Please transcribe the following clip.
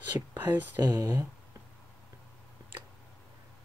18세에.